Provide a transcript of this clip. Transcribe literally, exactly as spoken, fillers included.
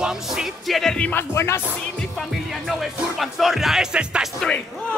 Si quiere rimas buenas, sí, mi familia no es Urban Zorra, es esta street.